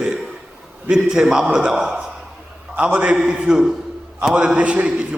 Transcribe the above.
মিথ্যে মামলা দেওয়া হচ্ছে। আমাদের দেশের কিছু।